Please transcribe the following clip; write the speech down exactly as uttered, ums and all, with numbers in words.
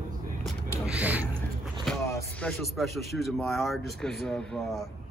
Okay. Uh, special, special shoes in my heart just because of uh,